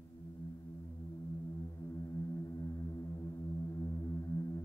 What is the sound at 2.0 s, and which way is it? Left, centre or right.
Music, left.